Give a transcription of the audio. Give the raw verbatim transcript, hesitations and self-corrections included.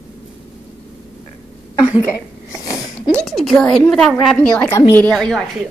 Okay. You did good without grabbing it like immediately. You actually.